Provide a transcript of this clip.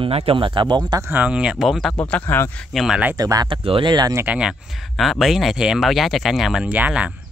Nói chung là cỡ 4 tấc hơn nha, 4 tấc 4 tấc hơn, nhưng mà lấy từ 3 tấc rưỡi lấy lên nha cả nhà. Đó, bí này thì em báo giá cho cả nhà mình giá là